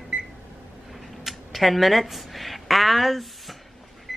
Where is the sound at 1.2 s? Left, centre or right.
Centre.